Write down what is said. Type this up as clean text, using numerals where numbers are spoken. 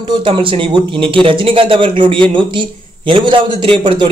To Tamil Cinewood. இன்னைக்கு ரஜினிகாந்த் அவர்களுடைய 170வது திரைப்படத்தோட.